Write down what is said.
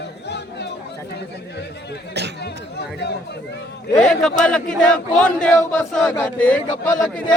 एक पलकी देव कोण देव बस गाते, एक पलकी देव.